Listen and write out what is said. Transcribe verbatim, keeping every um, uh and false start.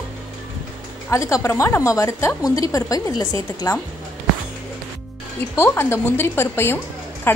அதுக்கப்புறமா நம்ம வறுத்த முந்திரி பருப்பையும் இதில் சேர்த்துக்கலாம். இப்போது அந்த முந்திரி பருப்பையும்